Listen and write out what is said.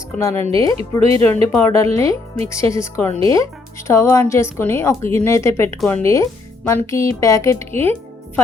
చేసుకున్నానండి. ఇప్పుడు ఈ రెండు పౌడర్ని మిక్స్ చేసేసుకోండి. స్టవ్ ఆన్ చేసుకుని ఒక గిన్నె అయితే పెట్టుకోండి. మనకి ఈ ప్యాకెట్కి